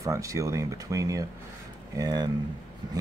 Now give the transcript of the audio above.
Front shielding between you, and